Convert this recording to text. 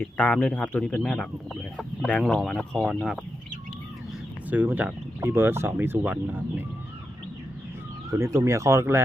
ติดตามด้วยนะครับ ตัวนี้เป็นแม่หลักของผมเลย แดงหล่อมานครนะครับ ซื้อมาจากพี่เบิร์ดสอมีสุวรรณนะครับนี่ ตัวนี้ตัวเมียข้อแรก